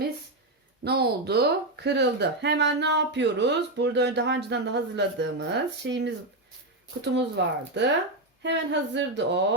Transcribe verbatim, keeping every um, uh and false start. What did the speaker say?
Ne oldu? Kırıldı. Hemen ne yapıyoruz? Burada daha önceden de hazırladığımız şeyimiz, kutumuz vardı. Hemen hazırdı o.